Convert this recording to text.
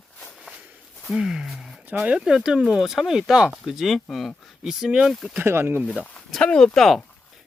자, 여튼 뭐 참외 있다, 그지? 있으면 끝까지 가는 겁니다. 참외가 없다.